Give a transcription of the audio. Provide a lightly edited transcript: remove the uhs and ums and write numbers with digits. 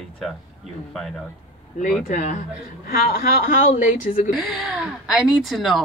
Later, you'll find out. Later. How late is it? I need to know.